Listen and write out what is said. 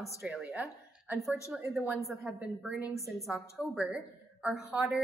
Australia. Unfortunately, the ones that have been burning since October are hotter.